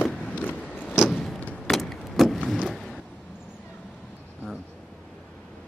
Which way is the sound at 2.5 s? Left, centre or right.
Centre.